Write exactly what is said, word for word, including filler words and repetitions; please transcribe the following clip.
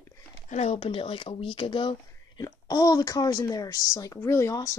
And I opened it like a week ago, and all the cars in there are like really awesome.